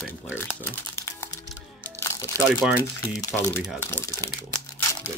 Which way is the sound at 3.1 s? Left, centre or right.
Centre.